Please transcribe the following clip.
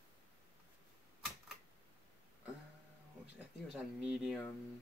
I think it was on Medium.